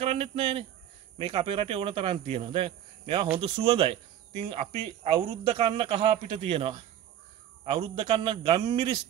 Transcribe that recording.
කරන්නෙත් නෑනේ. මේක අපේ රටේ ඕන තරම් තියෙනවා. දැන් මේවා හොඳ සුවඳයි. ඉතින් අපි අවුරුද්ද කන්න කහ අපිට තියෙනවා. අවුරුද්ද කන්න ගම්මිරිස්.